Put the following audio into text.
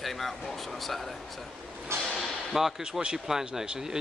Came out and watched on a Saturday. So. Marcus, what's your plans next? Are